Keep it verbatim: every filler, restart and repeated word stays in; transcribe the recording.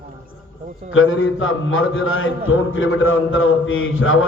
कनेरीचा मारुती राय दोन किलोमीटर अंतरावरती श्रावण.